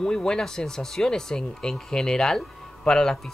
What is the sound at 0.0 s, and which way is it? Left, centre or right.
Speech, centre.